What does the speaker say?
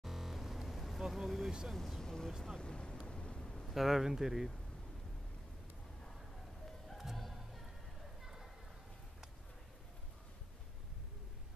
Faltam ali dois santos, ou duas estátuas. Já devem ter ido.